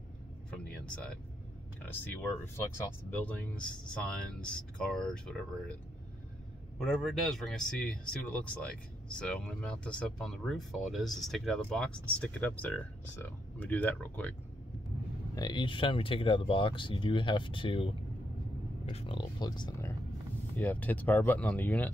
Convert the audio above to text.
from the inside. Kind of see where it reflects off the buildings, the signs, cars, whatever it does, we're going to see what it looks like. So I'm going to mount this up on the roof. All it is is take it out of the box and stick it up there. So let me do that real quick. Now, each time you take it out of the box, you do have to, there's my little plugs in there. You have to hit the power button on the unit.